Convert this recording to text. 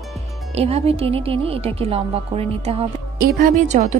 এভাবে টেনে টেনে এটাকে লম্বা করে নিতে হবে। এভাবে যত